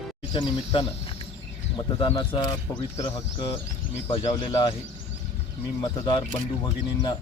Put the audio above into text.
च्या निमित्तानं मतदानाचा पवित्र हक्क मी बजावलेला आहे. मी मतदार बंधू भगिनींना.